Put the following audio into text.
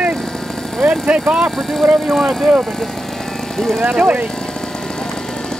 Go ahead and take off or do whatever you want to do, but just do that or wait.